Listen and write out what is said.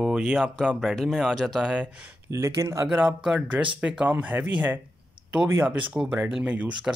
तो ये आपका ब्राइडल में आ जाता है। लेकिन अगर आपका ड्रेस पे काम हैवी है तो भी आप इसको ब्राइडल में यूज़ कर।